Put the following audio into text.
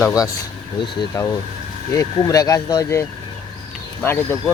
লাউ গাছ হয়েছে, তাও এই কুমড়া গাছ তো যে মাটিতে।